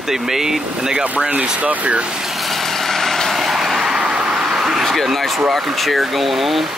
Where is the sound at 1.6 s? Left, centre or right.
Right.